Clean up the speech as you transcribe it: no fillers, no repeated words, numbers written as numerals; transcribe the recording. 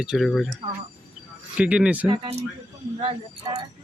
চুরি করে কি কি নিছে? টাকা নিচে 15,000 টাকা।